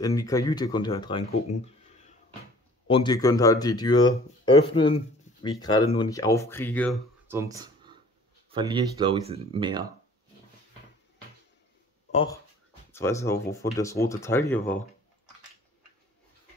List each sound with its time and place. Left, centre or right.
0.0 s speech: centre
2.9 s speech: centre
7.2 s a sound: centre
8.5 s speech: centre
12.1 s speech: centre